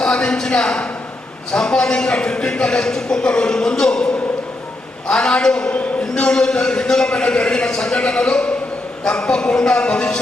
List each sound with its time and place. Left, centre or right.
0.0 s a man's voice: centre